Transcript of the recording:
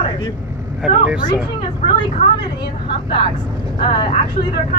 I believe so. Breaching is really common in humpbacks. Actually, they're kind